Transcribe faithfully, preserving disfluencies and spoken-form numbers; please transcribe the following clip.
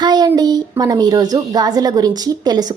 Hi అండి, మనం ఈరోజు గాజుల గురించి తెలుసు.